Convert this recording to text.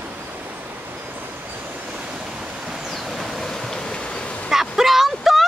Tá pronto?